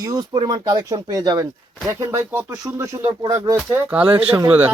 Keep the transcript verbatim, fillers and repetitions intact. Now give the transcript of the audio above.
Huge পরিমাণ collection পেয়ে যাবেন। দেখেন ভাই, কত সুন্দর সুন্দর প্রোডাক্ট রয়েছে। কালেকশন গুলো দেখেন।